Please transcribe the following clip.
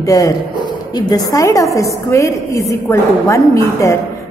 If the side of a square is equal to 1 meter,